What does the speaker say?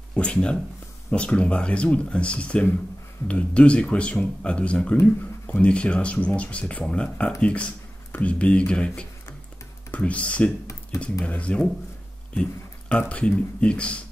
Au final, lorsque l'on va résoudre un système de deux équations à deux inconnues, qu'on écrira souvent sous cette forme-là, ax plus by plus c est égal à 0, et a'x.